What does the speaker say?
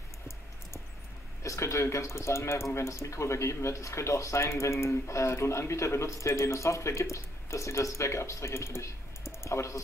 Es könnte, ganz kurze Anmerkung, wenn das Mikro übergeben wird, es könnte auch sein, wenn du einen Anbieter benutzt, der dir eine Software gibt, dass sie das wegabstrahiert für dich. Aber das ist